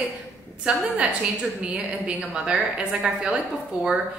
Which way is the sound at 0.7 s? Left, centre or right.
Centre.